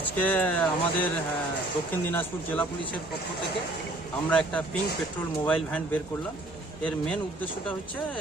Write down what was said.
আজকে আমাদের দক্ষিণ দিনাজপুর জেলা পুলিশের পক্ষ থেকে আমরা একটা pink petrol mobile van বের করলাম। এর মেন উদ্দেশ্যটা হচ্ছে